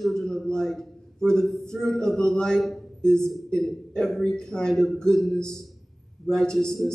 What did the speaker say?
Children of light, for the fruit of the light is in every kind of goodness, righteousness,